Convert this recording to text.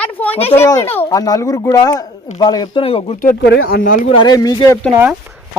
కొత్తది కాదు. ఆ నలుగురికి కూడా వాళ్ళకి చెప్తున్నా, ఇగో గుర్తుపెట్టుకోరి. ఆ నలుగురు, అరే మీకే చెప్తున్నా.